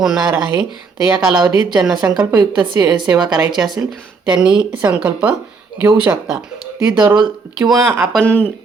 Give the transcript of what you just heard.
होणार आहे. तर या कालावधीत ज्यांना संकल्पयुक्त सेवा करायची असेल त्यांनी संकल्प घेऊ शकता. ती दररोज किंवा आपण.